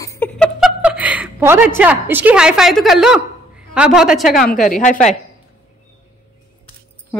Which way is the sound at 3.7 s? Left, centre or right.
Centre.